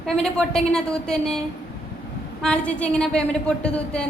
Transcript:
പേമിന്റെ പൊട്ടെങ്ങനെയാ തൂത്തന്നെ? മാളി ചേച്ചി എങ്ങനെയാ പേമിന്റെ പൊട്ട് തൂത്തന്നെ?